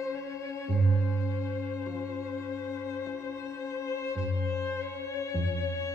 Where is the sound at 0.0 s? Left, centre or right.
Left.